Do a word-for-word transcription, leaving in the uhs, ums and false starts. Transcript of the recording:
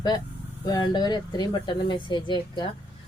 അപ്പം വേണ്ടവർ എത്രയും പെട്ടെന്ന് മെസ്സേജ് അയക്കുക.